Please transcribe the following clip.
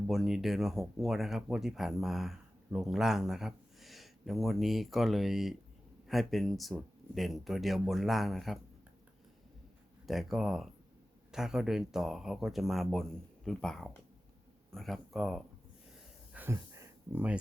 บนนี้เดินมา6งวดนะครับงวดที่ผ่านมาลงล่างนะครับ แล้วงวดนี้ก็เลย ให้เป็นสูตรเด่นตัวเดียวบนล่างนะครับ แต่ก็ ถ้าเขาเดินต่อเขาก็จะมาบนหรือเปล่า นะครับ ก็ ไม่